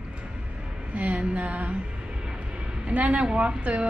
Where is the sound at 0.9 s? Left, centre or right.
Right.